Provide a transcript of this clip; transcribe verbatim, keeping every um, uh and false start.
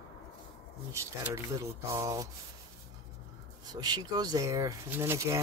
And she's got her little doll. So she goes there, and then again,